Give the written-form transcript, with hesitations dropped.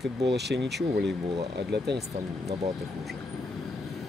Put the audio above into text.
Баскетбола ще нічого, волейбола, а для теніса там набагато хуже.